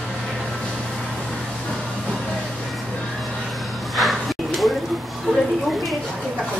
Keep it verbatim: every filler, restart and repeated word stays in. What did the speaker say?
원래 원래 요게 딱.